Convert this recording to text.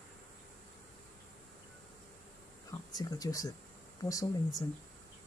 好，这个就是多收了一针。